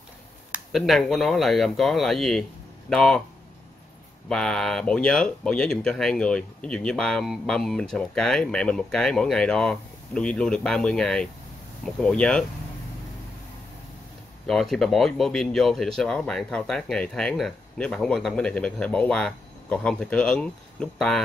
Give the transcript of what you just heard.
Tính năng của nó là gồm có là gì? Đo và bộ nhớ. Bộ nhớ dùng cho hai người, ví dụ như ba mình xài một cái, mẹ mình một cái, mỗi ngày đo, lưu được 30 ngày một cái bộ nhớ. Rồi khi mà bỏ pin vô thì nó sẽ báo bạn thao tác ngày tháng nè. Nếu bạn không quan tâm cái này thì bạn có thể bỏ qua, còn không thì cứ ấn nút ta.